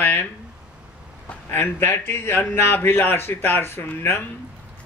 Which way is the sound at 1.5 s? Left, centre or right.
Left.